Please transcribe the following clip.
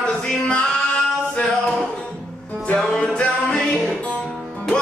To see myself. Tell me, tell me.